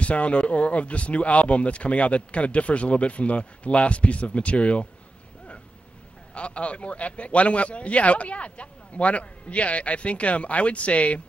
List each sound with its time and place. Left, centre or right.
0.0 s a man's voice: left
6.3 s a man's voice: left